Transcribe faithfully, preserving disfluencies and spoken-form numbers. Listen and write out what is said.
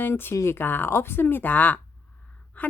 진리가 없습니다.